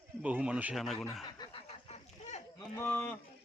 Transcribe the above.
বহু মানুষের আনাগোনা।